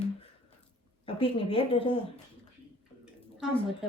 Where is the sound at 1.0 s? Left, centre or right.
Centre.